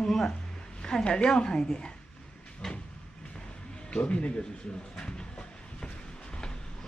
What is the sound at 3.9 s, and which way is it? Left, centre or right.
Speech, left.